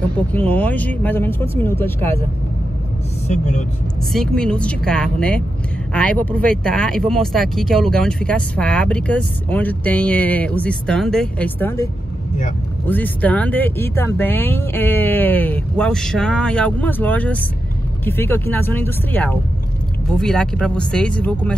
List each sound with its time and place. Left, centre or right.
0.3 s speech: centre
3.3 s speech: left
4.1 s speech: centre